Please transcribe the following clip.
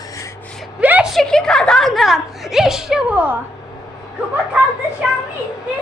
5-2 kazandım. İşte bu. Kupa kaldıracağımı.